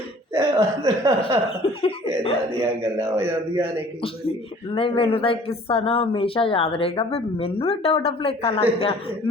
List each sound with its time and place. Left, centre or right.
0.3 s speech: centre
1.5 s speech: left
3.0 s speech: centre
4.0 s speech: left